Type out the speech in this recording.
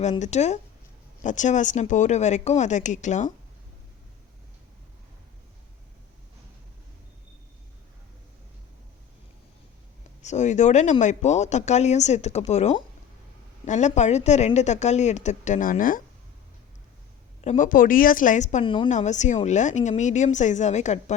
வந்துட்டு பச்சை வாசனை போகிற வரைக்கும் வதக்கிக்கலாம். ஸோ இதோடு நம்ம இப்போது தக்காளியும் சேர்த்துக்க போகிறோம். நல்லா பழுத்த 2 தக்காளி எடுத்துக்கிட்டேன் நான். ரொம்ப பொடியாக ஸ்லைஸ் பண்ணணுன்னு அவசியம் இல்லை, நீங்கள் மீடியம் சைஸாகவே கட்.